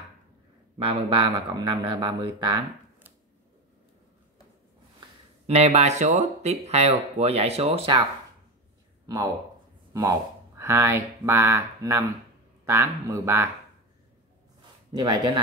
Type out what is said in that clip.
33 mà cộng 5 nữa là 38. Nêu ba số tiếp theo của dãy số sau: 1, 1, 2, 3, 5, 8, 13. Như vậy chỗ này.